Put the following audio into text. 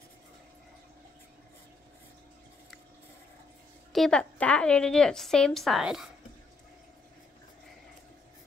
Do about that, you're gonna do it the same side.